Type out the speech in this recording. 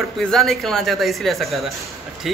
Pizza नहीं खिलाना चाहता इसलिए ऐसा कर रहा है। ठीक।